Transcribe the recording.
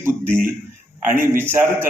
बुद्धी आणि विचार.